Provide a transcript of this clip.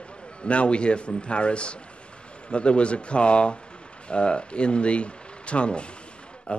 Now we hear from Paris that there was a car in the tunnel.